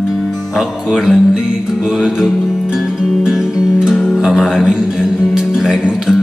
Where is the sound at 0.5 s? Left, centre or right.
Centre.